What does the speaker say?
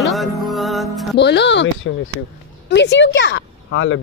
बोलो। Miss you, miss you. Miss you क्या? हाँ, लव।